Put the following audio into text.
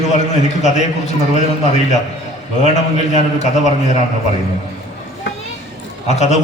പറയുന്നത് എനിക്ക് കഥയെക്കുറിച്ച് നിർവചനമൊന്നും അറിയില്ല, വേണമെങ്കിൽ ഞാനൊരു കഥ പറഞ്ഞു തരാമെന്ന് പറയുന്നു. ആ കഥ.